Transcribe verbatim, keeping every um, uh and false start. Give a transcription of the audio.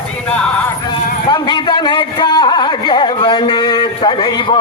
தம்பி தனக்காகவனே தனை.